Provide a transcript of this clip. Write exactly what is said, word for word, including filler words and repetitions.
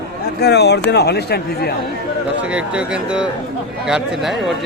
একেবারে original Holstein Friesian. দর্শক, একটিও কিন্তু ঘাটতি নাই।